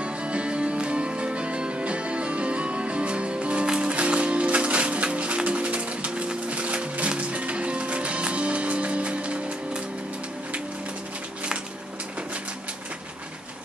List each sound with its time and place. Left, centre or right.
0.0 s music: right